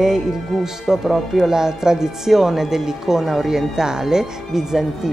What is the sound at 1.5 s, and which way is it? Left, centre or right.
Speech, centre.